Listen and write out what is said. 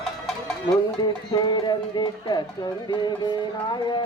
முந்தி பிறந்திட்ட தொந்தி விநாயக.